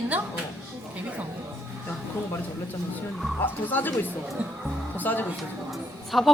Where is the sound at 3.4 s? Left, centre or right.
Left.